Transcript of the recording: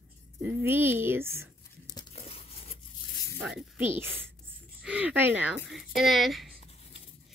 These are these right now. And then.